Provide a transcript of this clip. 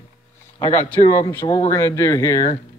I got two of them, so what we're gonna do here